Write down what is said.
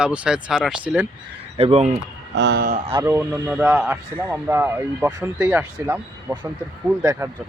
Abu Saeed sir আসছিলেন এবং আরও অন্যান্যরা আসছিলাম। আমরা এই বসন্তেই আসছিলাম বসন্তের ফুল দেখার জন্য।